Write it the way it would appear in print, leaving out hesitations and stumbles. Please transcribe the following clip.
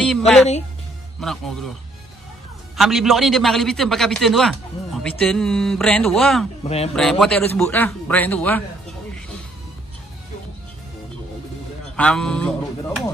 Kalau ni mana? Oh tu. Hang beli blok ni dia mai kali piston, pakai piston tu lah. Oh, piston brand tu lah. Brand apa tak ada sebut lah. Brand tu lah. Hang.